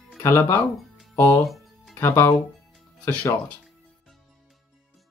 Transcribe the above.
Kalabaw, or Kabao for short.